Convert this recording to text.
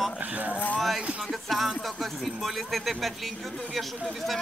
Oi, žinokit, santuokos simbolis, tai taip kad linkiu tų riešutų visam.